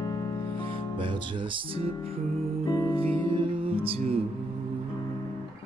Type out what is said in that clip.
Well, just to prove you do.